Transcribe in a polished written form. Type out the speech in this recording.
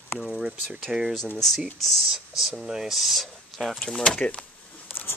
No rips or tears in the seats. Some nice aftermarket.